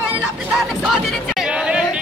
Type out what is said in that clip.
లబ్ధిదారులకు స్వాధీనించాలి.